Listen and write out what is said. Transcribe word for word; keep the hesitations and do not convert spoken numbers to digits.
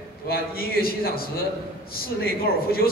对吧？音乐欣赏池、室内高尔夫球。